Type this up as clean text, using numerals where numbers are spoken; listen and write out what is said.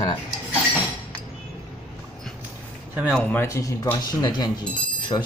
来。下面我们来进行装新的电机。首。